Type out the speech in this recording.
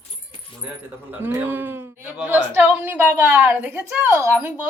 মনে আছে তখন লালটাই আমাকে রেড রোজটা অমনি বাবার, দেখেছো? আমি।